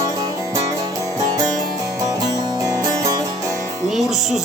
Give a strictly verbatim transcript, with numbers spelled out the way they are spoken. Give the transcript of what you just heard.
Umursuz.